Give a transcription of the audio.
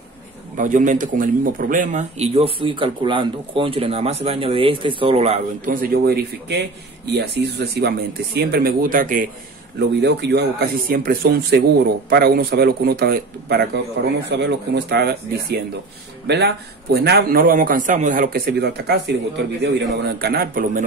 Mayormente con el mismo problema, y yo fui calculando, concho, nada más se daña de este solo lado. Entonces yo verifiqué y así sucesivamente. Siempre me gusta que los videos que yo hago casi siempre son seguros para uno saber lo que uno está, para uno saber lo que uno está diciendo, ¿verdad? Pues nada, no lo vamos a cansar, vamos a dejar lo que ese video hasta acá. Si les gustó el video, irán a ver el canal, por lo menos.